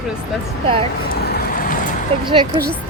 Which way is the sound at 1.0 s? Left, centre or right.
Left.